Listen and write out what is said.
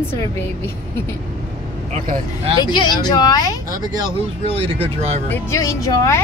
Sir, baby. Okay. Did you enjoy? Abigail, who's really the good driver? Did you enjoy?